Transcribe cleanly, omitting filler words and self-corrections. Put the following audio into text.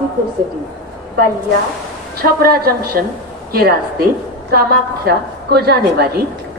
City Ballia Chhapra junction के रास्ते कामाख्या को जाने वाली।